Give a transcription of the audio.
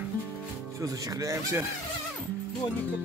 Все, зачехляемся. Ну, они.